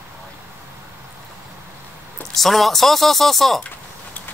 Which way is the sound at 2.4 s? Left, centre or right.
Centre.